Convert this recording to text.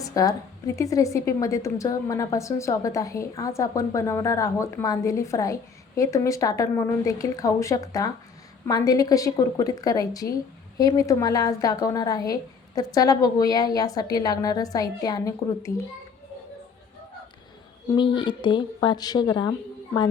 नमस्कार, प्रीतीच रेसिपीमध्ये तुमचं मनापासून स्वागत आहे. आज आपण बनवणार आहोत मांदेली फ्राय. हे तुम्ही स्टार्टर म्हणून देखील खाऊ शकता. मांदेली कशी कुरकुरीत करायची हे मी तुम्हाला आज दाखवणार आहे. तर चला बघूया यासाठी लागणारं साहित्य आणि कृती. मी इथे 500 ग्राम.